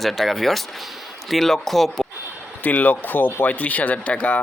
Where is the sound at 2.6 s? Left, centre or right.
Left.